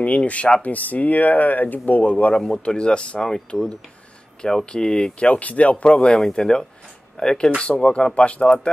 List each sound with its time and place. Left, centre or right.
0.0 s speech: left
2.3 s speech: centre
3.3 s speech: centre